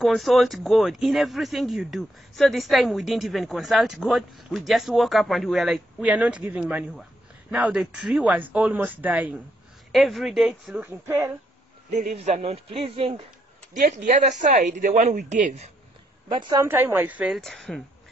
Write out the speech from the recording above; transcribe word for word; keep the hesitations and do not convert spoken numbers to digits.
Consult God in everything you do. So this time we didn't even consult God. We just woke up and we were like, we are not giving manure. Now the tree was almost dying. Every day it's looking pale. The leaves are not pleasing. Yet the other side, the one we gave. But sometime I felt, hmm,